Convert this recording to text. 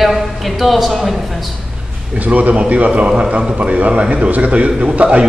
Que todos somos indefensos. Eso es lo que te motiva a trabajar tanto para ayudar a la gente. O sea que te gusta ayudar.